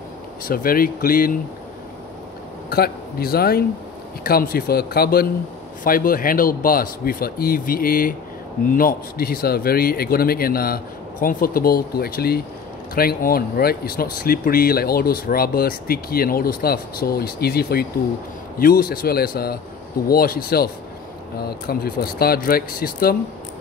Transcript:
It's a very clean cut design. It comes with a carbon fiber handlebars with a EVA knobs. This is a very ergonomic and comfortable to actually crank on, right? It's not slippery like all those rubber, sticky and all those stuff. So it's easy for you to use as well as to wash itself. Comes with a star drag system.